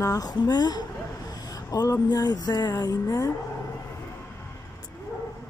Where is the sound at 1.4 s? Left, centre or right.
Left.